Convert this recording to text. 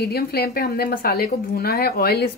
Medium flame पे हमने मसाले को भूना है। ऑयल इस